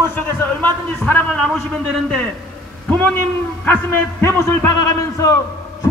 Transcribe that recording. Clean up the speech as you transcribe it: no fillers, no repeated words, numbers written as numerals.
속에서 얼마든지 사랑을 나누시면 되는데 부모님 가슴에 대못을 박아가면서.